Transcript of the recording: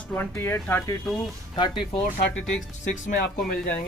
28, 32, 34, 36 में आपको मिल जाएंगे।